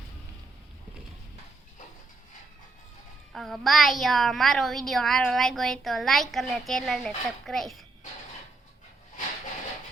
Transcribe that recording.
By. મારો video સારો લાગ્યો હોય તો લાઈક અને ચેનલને સબસ્ક્રાઈબ.